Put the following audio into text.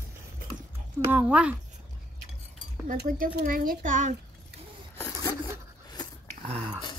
Ngon quá. Mời cô chú cùng ăn với con. À.